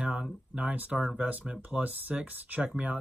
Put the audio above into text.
9-star investment plus 6. Check me out.